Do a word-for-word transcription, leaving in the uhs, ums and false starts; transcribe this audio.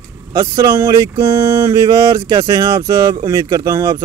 अस्सलाम वालेकुम व्यूअर्स, कैसे हैं आप सब? उम्मीद करता हूँ आप।